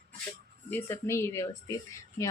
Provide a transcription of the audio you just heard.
असं दिसत नाही व्यवस्थित. मी.